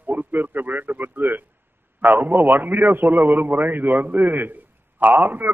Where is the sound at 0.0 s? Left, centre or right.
Right.